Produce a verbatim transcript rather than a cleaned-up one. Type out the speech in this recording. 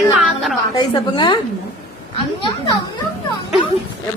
கை சப்புங்க.